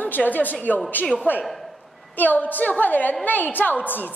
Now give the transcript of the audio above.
哲就是有智慧，有智慧的人内照己。